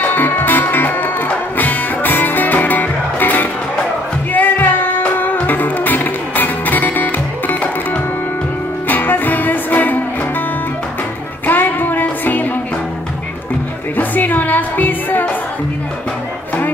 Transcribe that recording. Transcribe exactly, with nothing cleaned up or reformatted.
Tierra, fácil de suelo, cae por encima, pero si no las pisas.